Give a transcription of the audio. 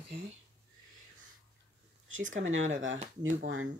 Okay. She's coming out of a newborn.